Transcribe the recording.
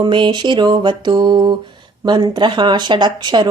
मे शिरोवतु। मन्त्रः षडक्षरो।